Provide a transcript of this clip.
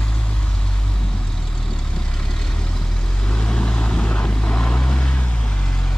(no speech)